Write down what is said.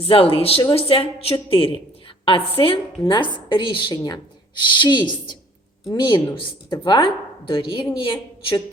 Залишилося 4. А це в нас рішення. 6 мінус 2 дорівнює 4.